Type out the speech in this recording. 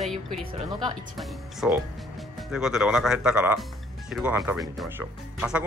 でゆっくりするのが一番いい。そう。ということで、お腹減ったから昼ご飯食べに行きましょう。朝ご。